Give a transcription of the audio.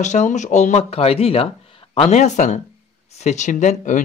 Başlanılmış olmak kaydıyla anayasanın seçimden